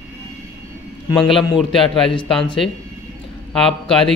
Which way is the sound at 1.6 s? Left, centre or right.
Centre.